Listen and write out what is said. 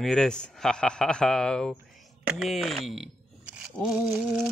Ramirez. Hahaha. Yeay. Oh.